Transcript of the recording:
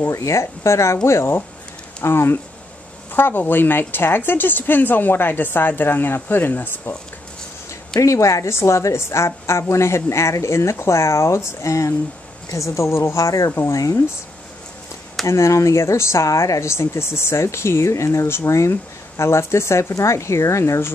For it yet, but I will probably make tags. It just depends on what I decide that I'm going to put in this book. But anyway, I just love it. I went ahead and added in the clouds, and because of the little hot air balloons. And then on the other side, I just think this is so cute, and there's room. I left this open right here, and there's